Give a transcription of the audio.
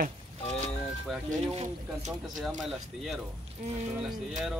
Pues aquí hay un cantón que se llama El Astillero. Cantón El Astillero.